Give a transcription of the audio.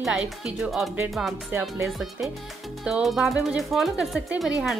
Life की जो update वहाँ से आप ले सकते हैं। तो वहाँ पे मुझे फॉलो कर सकते हैं। मेरी हैंडल।